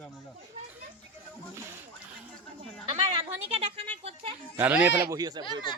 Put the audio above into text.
আমাৰ ৰান্ধনীকে দেখা নাই, ক'ত? ৰান্ধনী এইফালে বহি আছে, ভৰি।